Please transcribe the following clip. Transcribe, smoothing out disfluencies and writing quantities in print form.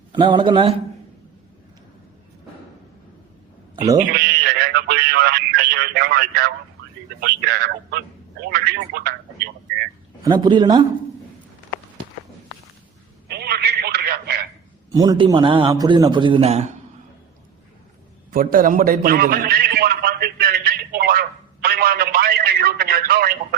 அண்ணா வணக்கண்ணா. ஹலோ. எங்க போய் கையை வைக்காம வைக்காம மாட்டிக்கிட்டு முழிக்கிறாங்க. 3 டீம் போட்டாங்க தம்பி உனக்கு. அண்ணா புரியலண்ணா. 3 டீம் போட்டிருக்காங்க. 3 டீமாண்ணா? புரியுதுண்ணா புரியுதுண்ணா. பொட்டை ரொம்ப டைட் பண்ணிட்டு இருக்கேன். ஜெயக்குமார் பார்த்து ஜெயக்குமார் மூலியமா அந்த பாய்க்கு 25 லட்சம் ரூபாய் வாங்கி.